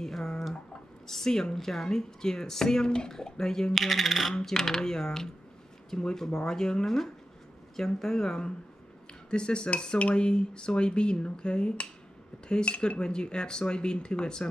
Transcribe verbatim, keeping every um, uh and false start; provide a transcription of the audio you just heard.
អឺសៀងចានេះជាសៀងដែលយើងយកមកញ៉ាំជាមួយជាមួយបបរយើងហ្នឹងណាអញ្ចឹងទៅ This is a soy soybean, okay? It tastes good when you add soybean to it. So.